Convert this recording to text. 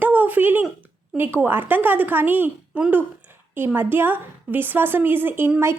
ఓ feeling, నీకు అర్థం కాదు కానీ ఉండు. ఈ మధ్య విశ్వాసం is in my.